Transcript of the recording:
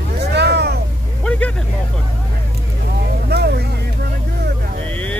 What do you got that motherfucker? I don't know, he ain't running good now. Yeah.